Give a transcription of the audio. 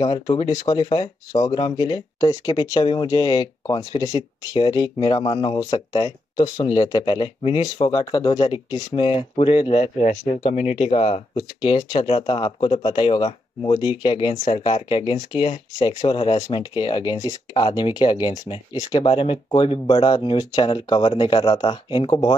तू भी डिस्क्वालीफाई 100 ग्राम के लिए। तो इसके पीछे अभी मुझे एक कॉन्स्पिरेसी थियरी मेरा मानना हो सकता है, तो सुन लेते पहले। विनेश फोगाट का 2021 में पूरे रेसलर कम्युनिटी का कुछ केस चल रहा था, आपको तो पता ही होगा, मोदी के अगेंस्ट, सरकार के अगेंस्ट किया है, सेक्सुअल हरासमेंट के अगेंस्ट, इस आदमी के अगेंस्ट में। इसके बारे में कोई भी बड़ा news channel cover नहीं कर रहा था। इनको बहुत।